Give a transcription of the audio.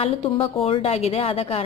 ಹಾಲು ತುಂಬ ಕೋಲ್ಡ್ ಆಗಿದೆ, ಆದ ಕಾರಣ.